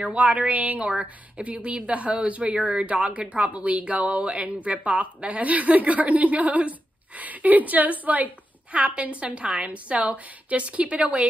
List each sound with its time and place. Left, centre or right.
0.0 s speech: right